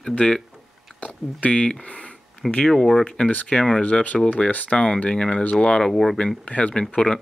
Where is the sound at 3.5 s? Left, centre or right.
Left.